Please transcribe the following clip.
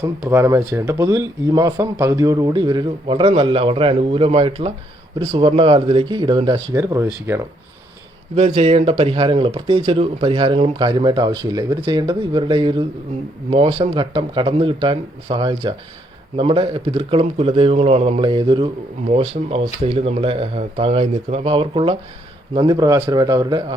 പ്രധാനമായി ചെയ്യേണ്ടത്. പൊതുവിൽ ഈ മാസം പകുതിയോടുകൂടി ഇവരൊരു വളരെ നല്ല, വളരെ അനുകൂലമായിട്ടുള്ള ഒരു സുവർണകാലത്തിലേക്ക് ഇടവൻ രാശിക്കാർ പ്രവേശിക്കുകയാണ്. ഇവർ ചെയ്യേണ്ട പരിഹാരങ്ങൾ, പ്രത്യേകിച്ചൊരു പരിഹാരങ്ങളും കാര്യമായിട്ട് ആവശ്യമില്ല. ഇവർ ചെയ്യേണ്ടത് ഇവരുടെ ഈ ഒരു മോശം ഘട്ടം കടന്നു കിട്ടാൻ സഹായിച്ച നമ്മുടെ പിതൃക്കളും കുലദൈവങ്ങളുമാണ് നമ്മളെ ഏതൊരു മോശം അവസ്ഥയിൽ നമ്മളെ താങ്ങായി നിൽക്കുന്നത്. അപ്പോൾ അവർക്കുള്ള നന്ദി പ്രകാശനമായിട്ട് അവരുടെ